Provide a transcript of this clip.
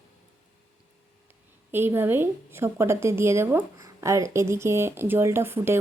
এইভাবেই সব কটাতে দিয়ে দেবো। আর এদিকে জলটা ফুটে।